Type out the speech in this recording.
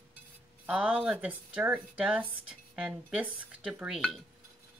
All of this dirt, dust, and bisque debris.